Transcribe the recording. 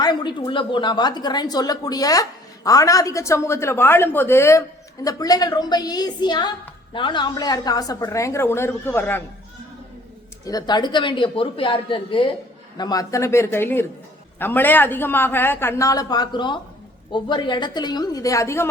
வாய் மூடிட்டு உள்ள போ, நான் பாத்துக்கிறேன்னு சொல்லக்கூடிய ஆணாதிக்க சமூகத்துல வாழும்போது இந்த பிள்ளைகள் ரொம்ப ஈஸியா நானும் ஆம்பளையா இருக்க ஆசைப்படுறேங்கிற உணர்வுக்கு வர்றாங்க. இதை தடுக்க வேண்டிய பொறுப்பு யார்கிட்ட இருக்கு? நம்ம அத்தனை பேர் கையிலும் இருக்கு. நம்மளே அதிகமாக கண்ணால பாக்குறோம். ஒவ்வொரு இடத்துலையும் இதை அதிகமாக.